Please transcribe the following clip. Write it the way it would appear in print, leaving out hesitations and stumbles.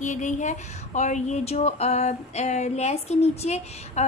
की गई है। और ये जो लेस के नीचे।